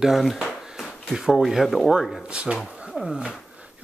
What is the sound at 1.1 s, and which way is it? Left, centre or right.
Speech, centre.